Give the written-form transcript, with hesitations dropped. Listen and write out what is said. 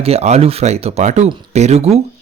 అలాగే ఆలూ ఫ్రైతో పాటు పెరుగు,